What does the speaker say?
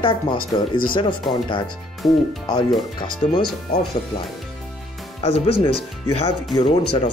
Contactmaster is a set of contacts who are your customers or suppliers. As a business, you have your own set of